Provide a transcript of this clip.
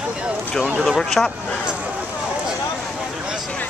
Go into the workshop.